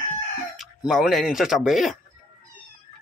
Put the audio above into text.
Mao na ini sasabi.